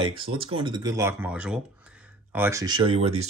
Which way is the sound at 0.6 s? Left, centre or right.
Centre.